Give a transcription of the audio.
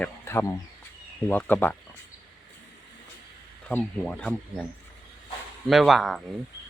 ทำหัวกระบะ ทำหัวทำหยัง แม่หวาน